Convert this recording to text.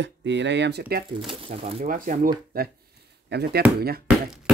Thì đây em sẽ test thử sản phẩm cho các bác xem luôn. Đây, em sẽ test thử nhá. Đây.